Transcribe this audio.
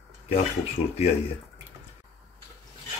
क्या खूबसूरती आई है।